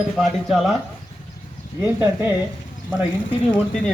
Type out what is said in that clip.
పాటించాలా? ఏంటంటే మన ఇంటిని ఒంటిని.